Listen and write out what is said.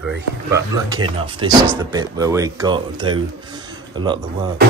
But lucky enough, this is the bit where we got to do a lot of the work.